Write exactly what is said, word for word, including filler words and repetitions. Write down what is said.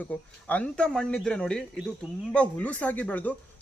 ಅಂತ ಮಣ್ಣಿದ್ರೆ ನೋಡಿ, ಇದು ತುಂಬಾ ಹುಲುಸಾಗಿ ಬೆಳೆದು.